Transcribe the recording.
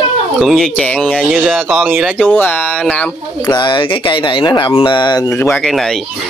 Cũng như chèn như con gì đó chú Nam, là cái cây này nó nằm qua cây này.